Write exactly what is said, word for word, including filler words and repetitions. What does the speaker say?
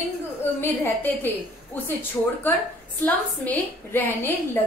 में रहते थे उसे छोड़कर स्लम्स में रहने लगे।